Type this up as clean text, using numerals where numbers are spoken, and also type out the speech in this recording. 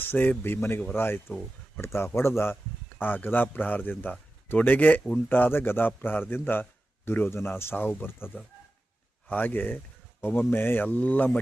ಭೀಮನಿಗೆ ವರ ಆಯಿತು. ಹೊಡೆದ ಹೊಡೆದ ಆ ಗದಾಪ್ರಹಾರದಿಂದ, ತೊಡೆಗೆ ಉಂಟಾದ ಗದಾಪ್ರಹಾರದಿಂದ ದುರ್ಯೋಧನ ಸಾವು ಬರ್ತದೆ. ಹಾಗೆ ಒಮ್ಮೊಮ್ಮೆ ಎಲ್ಲ.